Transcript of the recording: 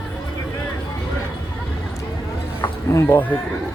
Waheguru.